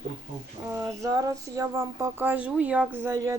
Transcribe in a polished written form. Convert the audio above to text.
А зараз я вам покажу, як зарядити.